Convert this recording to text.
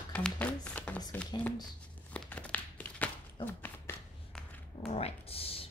Come, please, for this weekend. Oh, right.